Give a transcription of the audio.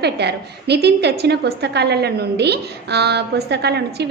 పెట్టారు. నితిన్ తెచ్చిన పుస్తకాల నుంచి.